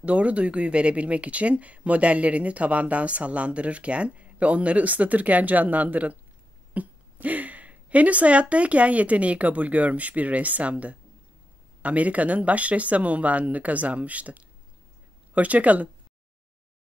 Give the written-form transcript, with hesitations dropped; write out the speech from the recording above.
Doğru duyguyu verebilmek için modellerini tavandan sallandırırken ve onları ıslatırken canlandırın. Henüz hayattayken yeteneği kabul görmüş bir ressamdı. Amerika'nın baş ressamı unvanını kazanmıştı. Hoşça kalın.